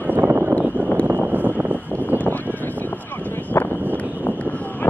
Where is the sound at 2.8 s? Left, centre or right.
Left.